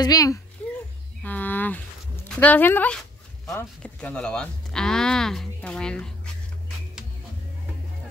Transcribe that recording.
Bien. Ah, ¿qué estás haciendo, ve? Ah, escuchando alabanza. Ah, qué bueno.